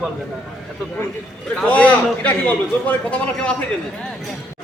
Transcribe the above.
এটা কি বলবে? তোর পরে কথা বলার কেউ আছে কেন?